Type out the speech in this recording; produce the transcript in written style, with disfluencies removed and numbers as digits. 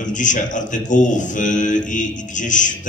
Dzisiaj artykułów i gdzieś.